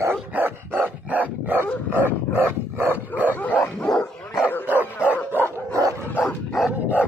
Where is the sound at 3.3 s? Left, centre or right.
Left.